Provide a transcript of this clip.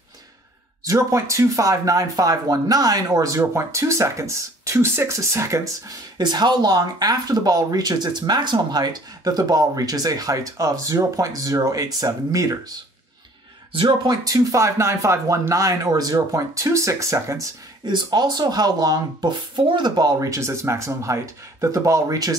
0.259519, or 0.2 seconds, 26 seconds, is how long after the ball reaches its maximum height that the ball reaches a height of 0.087 meters. 0.259519, or 0.26 seconds, is also how long before the ball reaches its maximum height that the ball reaches